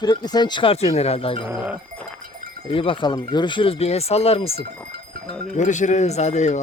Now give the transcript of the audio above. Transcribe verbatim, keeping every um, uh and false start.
Sürekli sen çıkartıyorsun herhalde hayvanları. İyi bakalım. Görüşürüz. Bir el sallar mısın? Görüşürüz. Hadi eyvallah.